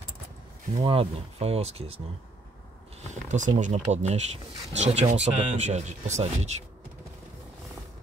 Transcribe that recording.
No ładnie, fajowski jest, no. To sobie można podnieść. Trzecią osobę posadzić.